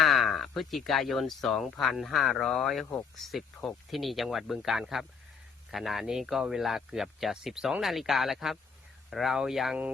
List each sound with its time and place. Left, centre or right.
0.0 s speech: centre